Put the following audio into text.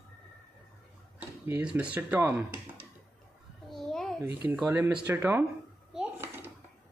He is Mr. Tom. Yes. We can call him Mr. Tom? Yes.